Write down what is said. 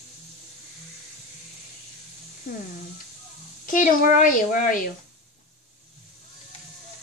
Kaden, where are you? Where are you?